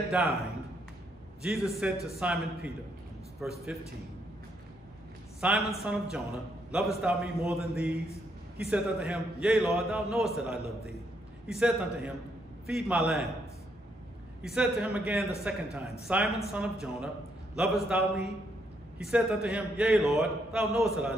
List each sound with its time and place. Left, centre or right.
0.1 s a man's voice: centre
5.4 s a man's voice: centre
14.4 s a man's voice: centre